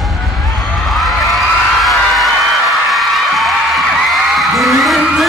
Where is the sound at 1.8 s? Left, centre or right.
Centre.